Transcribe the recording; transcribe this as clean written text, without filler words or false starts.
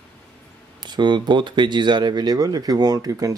So both pages are available. If you want, you can